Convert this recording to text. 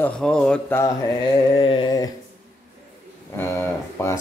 होता है। 5।